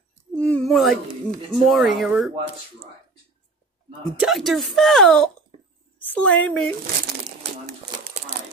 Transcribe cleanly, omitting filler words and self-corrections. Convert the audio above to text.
More like Maury or What's right, not Dr. Phil. Slay me. We hang on to our pride.